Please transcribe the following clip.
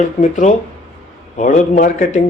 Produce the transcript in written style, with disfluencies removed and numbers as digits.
મિત્રો, હળવદ માર્કેટિંગ.